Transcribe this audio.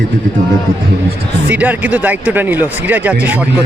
Cedar কিন্তু দায়িত্বটা নিল, সিডার যাচ্ছে শট।